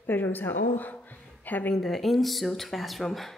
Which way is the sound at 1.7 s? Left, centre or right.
Centre.